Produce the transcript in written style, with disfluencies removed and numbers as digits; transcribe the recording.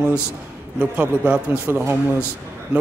No public bathrooms for the homeless, no